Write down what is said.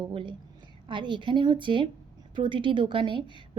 বলে। আর এখানে হচ্ছে প্রতিটি দোকানে।